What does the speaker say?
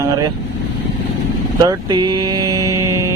Area. 30.